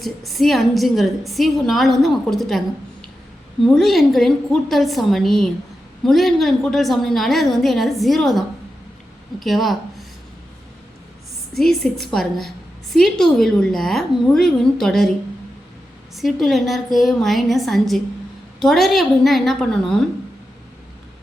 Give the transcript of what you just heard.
C5ங்கிறது C4 வந்து அவங்க கொடுத்துட்டாங்க. முழு எண்களின் கூட்டல் சமணி. முழு எண்களின் கூட்டல் சமணினாலே அது வந்து என்னது? 0 தான். ஓகேவா? C6 பாருங்கள். C2வில் உள்ள முழுவின் தொடரி. C2வில் என்ன இருக்குது? -5. தொடரி அப்படின்னா என்ன பண்ணணும்?